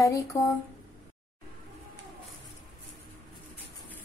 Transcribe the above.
عليكم.